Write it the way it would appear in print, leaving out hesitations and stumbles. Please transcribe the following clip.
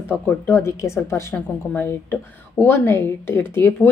ಕೊಟ್ಟು ಅದಕ್ಕೆ ಸ್ವಲ್ಪ ಅರಿಶಿನ ಕುಂಕುಮ ಇಟ್ಟು ಹೂವನ್ನು ಇಡ್ತೀವಿ.